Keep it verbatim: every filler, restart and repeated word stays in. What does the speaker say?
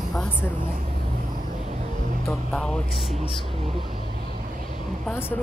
Pássaro, né? Total, assim, escuro. Um pássaro.